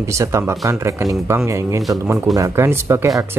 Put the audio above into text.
Bisa tambahkan rekening bank yang ingin teman-teman gunakan sebagai akses.